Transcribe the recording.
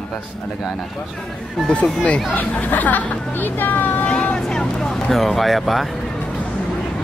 Tapos alagaan natin. Busog na eh. No, kaya pa?